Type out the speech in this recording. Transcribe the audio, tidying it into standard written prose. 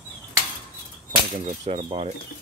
Pumpkin's upset about it.